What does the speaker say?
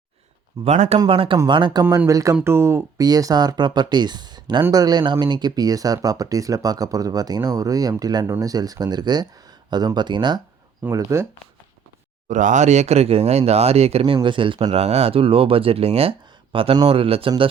வணக்கம் வணக்கம் வணக்கம் and welcome to PSR Properties. நண்பர்களே, நாம் இன்றைக்கி பிஎஸ்ஆர் ப்ராப்பர்ட்டிஸில் பார்க்க போகிறது பார்த்தீங்கன்னா ஒரு எம்டி லேண்ட் ஒன்று சேல்ஸ்க்கு வந்திருக்கு. அதுவும் பார்த்தீங்கன்னா உங்களுக்கு ஒரு 6 ஏக்கர் இருக்குதுங்க. இந்த 6 ஏக்கருமே இவங்க சேல்ஸ் பண்ணுறாங்க. அதுவும் லோ பட்ஜெட்லேங்க. 11 லட்சம் தான்.